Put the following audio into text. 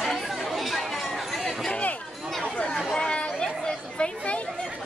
Okay. This is Feifei.